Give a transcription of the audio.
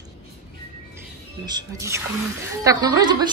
Маша водичку моет. Так, ну вроде бы.